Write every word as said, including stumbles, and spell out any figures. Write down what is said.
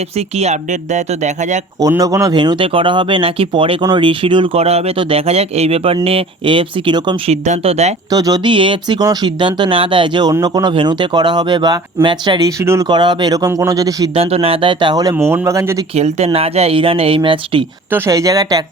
AFC কি update দেয়। তো দেখা যাক অন্য কোনো ভেন্যুতে করা হবে নাকি পরে কোনো রিশিডিউল করা হবে। তো দেখা যাক এই ব্যাপার নিয়ে এএফসি কীরকম সিদ্ধান্ত দেয়। তো যদি এএফসি কোনো সিদ্ধান্ত না দেয় যে অন্য কোনো ভেন্যুতে করা হবে বা ম্যাচটা রিশিডিউল করা হবে, এরকম কোনো যদি সিদ্ধান্ত না দেয়, তাহলে মোহনবাগান যদি খেলতে না যায় ইরানে এই ম্যাচটি, তো সেই জায়গায়।